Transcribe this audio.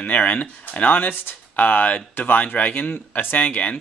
Aaron, an Honest, Divine Dragon, a Sangan,